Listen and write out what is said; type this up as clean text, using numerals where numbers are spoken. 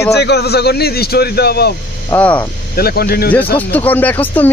चाहिँ कस्तो छ गर्ने स्टोरी त अब त्यसलाई कन्टिन्यू। कस्तो कमब्याक कस्तो।